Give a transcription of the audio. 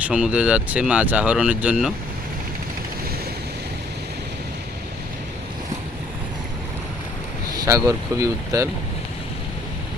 সমুদ্রে যাচ্ছে মাছ আহরণের জন্য। সাগর খুবই উত্তাল।